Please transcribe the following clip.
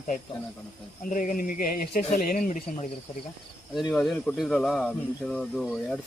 ಇತ್ತು. ಚೆನ್ನಾಗಿ ಕಾಣಿಸ್ತಾ ಇತ್ತು. ಅಂದ್ರೆ ಈಗ ನಿಮಗೆ ಎಷ್ಟೆಷ್ಟು ಸಲ ಏನೇನು ಮೆಡಿಸಿನ್ ಮಾಡಿದ್ರಿ ಸರ್ ಈಗ? ಅದೇ ನೀವು ಅದೇನು ಕೊಟ್ಟಿದ್ರಲ್ಲ ಮೆಡಿಸಿನ್, ಅದು ಎರಡು.